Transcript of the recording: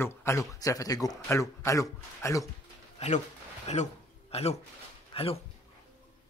Allô, allô, c'est la fête à Hugo. Allô, allô, allô, allô, allô, allô, allô.